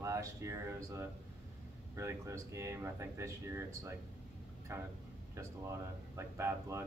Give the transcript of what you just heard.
Last year it was a really close game. I think this year it's like kind of just a lot of like bad blood.